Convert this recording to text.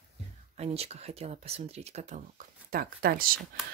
Анечка хотела посмотреть каталог. Так, дальше.